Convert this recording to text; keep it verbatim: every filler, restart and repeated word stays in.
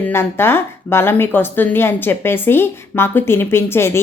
తిన్నంత బలం మీకు వస్తుంది అని చెప్పేసి మాకు తినిపించేది.